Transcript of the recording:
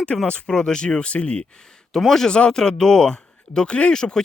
В нас в продажі в селі, то може завтра доклею, щоб хоч.